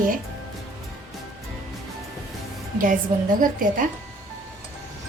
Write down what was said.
Gas बंद करते आता.